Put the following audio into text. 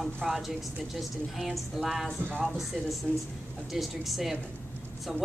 Projects that just enhance the lives of all the citizens of District 7. So.